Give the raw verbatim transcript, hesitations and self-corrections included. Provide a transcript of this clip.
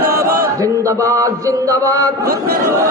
জিন্দাবাদ, জিন্দাবাদ।